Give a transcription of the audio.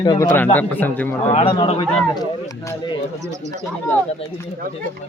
ಬಿಟ್ರೆ 100% ಜಿಮ್ ಮಾಡ್ತಾರೆ.